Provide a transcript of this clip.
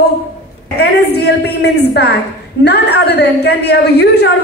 NSDL Payments Bank. None other than, can we have a huge round of